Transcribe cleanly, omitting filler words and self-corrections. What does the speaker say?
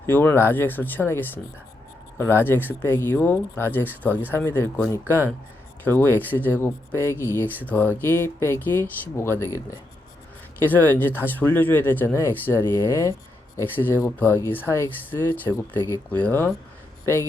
요걸 large x로 치환하겠습니다. Large x 빼기 5, large x 더하기 3이 될 거니까 결국 x제곱 빼기 2x 더하기 빼기 15가 되겠네. 그래서 이제 다시 돌려줘야 되잖아요. x자리에 x제곱 더하기 4x 제곱 되겠고요. 빼기.